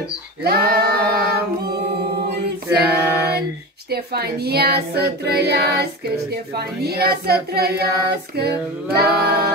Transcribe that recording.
La mulți ani! Ștefania să trăiască, Ștefania să trăiască, la